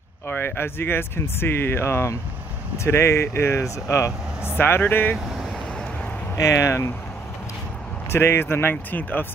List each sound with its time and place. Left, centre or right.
0.3 s speech: left
4.6 s speech: left
6.3 s speech: left
8.1 s speech: left